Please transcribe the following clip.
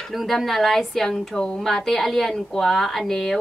Lungdamna Lai Siangtho Mate a lian 9, a neu